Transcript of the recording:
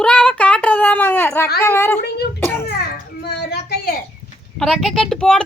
புறாவை காட்டுறதாமாங்க. ரக்கை வேற புடுங்கி விட்டுட்டாங்க ரெக்கைய. ரெக்கை கட்டு போட.